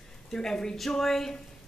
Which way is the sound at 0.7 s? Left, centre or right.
Centre.